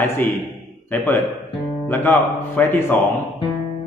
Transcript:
าย 4 สายเปิด แล้วก็เฟสที่ 2